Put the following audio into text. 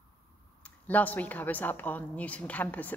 Last week I was up on Newton campus at